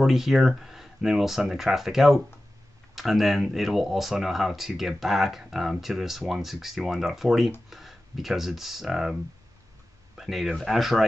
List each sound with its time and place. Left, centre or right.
0.0 s speech: centre
10.1 s speech: centre